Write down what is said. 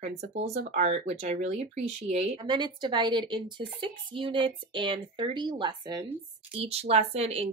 Principles of Art, which I really appreciate. And then it's divided into 6 units and 30 lessons. Each lesson